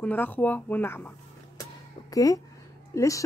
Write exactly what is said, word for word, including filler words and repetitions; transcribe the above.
تكون رخوة وناعمة. Okay، ليش؟